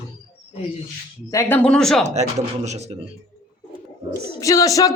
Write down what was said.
এই যে, একদম 1500। একদম 1500 আজকে। প্রিয় দর্শক।